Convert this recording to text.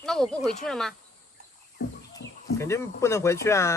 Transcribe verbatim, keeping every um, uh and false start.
那我不回去了吗？肯定不能回去啊。